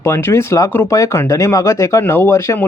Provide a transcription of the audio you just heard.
25 लाख रुपये खंडणी मागत एका 9 वर्षे.